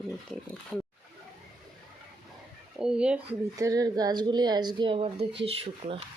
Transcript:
এই যে ভিতরের গাছগুলি আজকে আবার দেখি শুকনা।